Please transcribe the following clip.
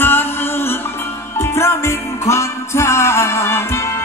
พระมิ่งขวัญชาติ